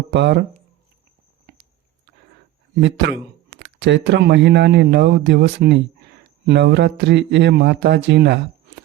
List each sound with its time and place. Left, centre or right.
0.1 s speech: right
2.8 s speech: right